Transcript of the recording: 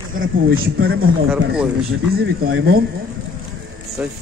Карпович перемогла в першому забізі. Вітаємо. Софія.